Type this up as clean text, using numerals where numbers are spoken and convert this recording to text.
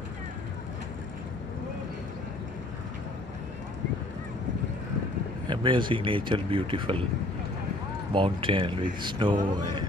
Amazing nature, beautiful mountain with snow.